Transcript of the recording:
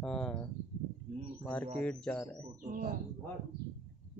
हाँ, मार्केट जा रहा है।